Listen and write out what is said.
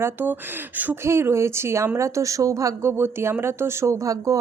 তো সুখেই রয়েছি, আমরা তো সৌভাগ্যবতী, আমরা তো সৌভাগ্য।